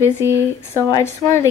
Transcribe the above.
Busy, so I just wanted to